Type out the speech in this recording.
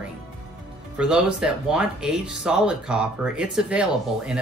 For those that want aged solid copper, it's available in